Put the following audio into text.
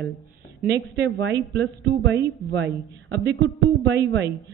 Next है y plus 2 by y। अब देखो 2 बाई वाई।